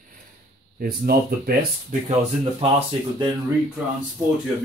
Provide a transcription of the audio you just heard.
is not the best, because in the past you could then retransport your